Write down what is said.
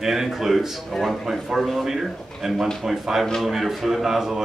And includes a 1.4 millimeter and 1.5 millimeter fluid nozzle.